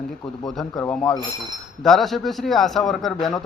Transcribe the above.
ઉદ્બોધન કરવામાં આવ્યું હતું. ધારાસભ્યશ્રી આશા વર્કર બહેનો.